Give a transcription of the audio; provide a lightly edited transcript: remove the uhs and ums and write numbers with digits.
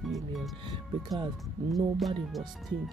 female, because nobody was thinking.